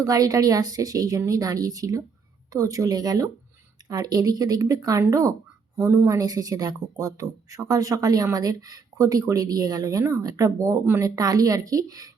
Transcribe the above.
গাড়ি টাড়ি আসছে সেই জন্যই দাঁড়িয়েছিল, তো চলে গেল। আর এদিকে দেখবে কাণ্ড, হনুমান এসেছে দেখো কত সকাল সকালই আমাদের ক্ষতি করে দিয়ে গেল জানো। একটা বড় মানে টালি আর কি।